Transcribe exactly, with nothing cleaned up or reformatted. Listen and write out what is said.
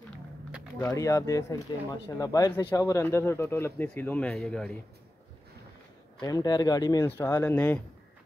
गाड़ी आप देख सकते हैं माशाल्लाह, बाहर से शावर, अंदर से टोटल अपनी सीलों में है ये गाड़ी। रिम टायर गाड़ी में इंस्टॉल है नए।